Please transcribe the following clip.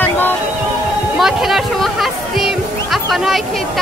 ما کنار شما هستیم، افغان‌هایی که.